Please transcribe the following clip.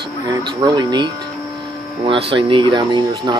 And it's really neat. And when I say neat, I mean there's not